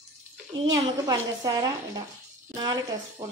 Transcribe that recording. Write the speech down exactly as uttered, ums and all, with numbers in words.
ഇനി നമുക്ക് പഞ്ചസാര ഇടാം, നാല് ടീസ്പൂൺ.